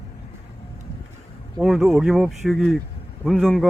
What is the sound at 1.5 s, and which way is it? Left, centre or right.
Speech, centre.